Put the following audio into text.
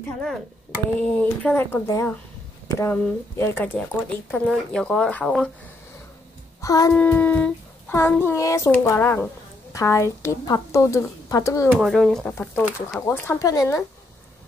2편은 네, 2편 할 건데요. 그럼 여기까지 하고 2편은 이거 하고 환희의 손가락 가을기 밥도둑 어려우니까 밥도둑 하고 3편에는.